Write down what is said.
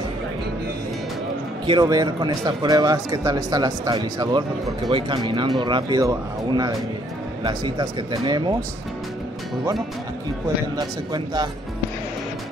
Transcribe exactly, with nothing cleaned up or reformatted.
Quiero ver con estas pruebas qué tal está el estabilizador, pues porque voy caminando rápido a una de las citas que tenemos. Pues bueno, aquí pueden darse cuenta.